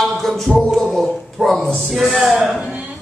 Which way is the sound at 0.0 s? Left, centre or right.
Centre.